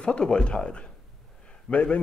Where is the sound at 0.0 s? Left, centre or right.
Centre.